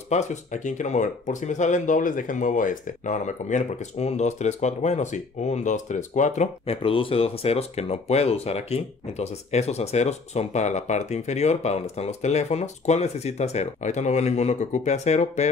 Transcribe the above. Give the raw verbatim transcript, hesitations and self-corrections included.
Espacios. ¿A quién quiero mover? Por si me salen dobles, dejen muevo a este. No, no me conviene porque es uno, dos, tres, cuatro. Bueno, sí, uno, dos, tres, cuatro. Me produce dos aceros que no puedo usar aquí. Entonces esos aceros son para la parte inferior, para donde están los teléfonos. ¿Cuál necesita acero? Ahorita no veo ninguno que ocupe acero, pero